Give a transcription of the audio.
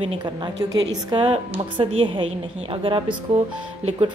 भी नहीं करना, क्योंकि इसका मकसद ये है ही नहीं। अगर आप इसको लिक्विड।